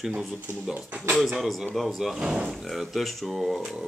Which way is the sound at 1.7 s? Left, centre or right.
Centre.